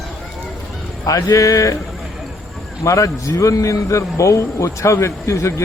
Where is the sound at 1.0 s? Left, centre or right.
Left.